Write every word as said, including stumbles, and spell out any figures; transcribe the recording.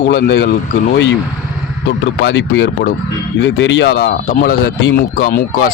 குழந்தைகளுக்கு நோய் தொற்று பாதிப்பு ஏற்படும். இது தெரியாதா தமிழக திமுக மு க.